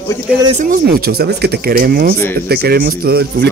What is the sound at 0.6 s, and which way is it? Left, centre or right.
A man's voice, right.